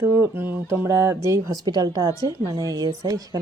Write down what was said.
তো তোমরা যেই হসপিটালটা আছে মানে ইএসআই, সেখানে।